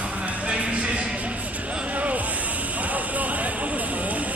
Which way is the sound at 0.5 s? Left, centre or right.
Right.